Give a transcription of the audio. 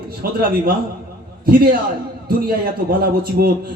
সদরাবি মা, ফিরে আয়। দুনিয়ায় এত বালা মুসিবত।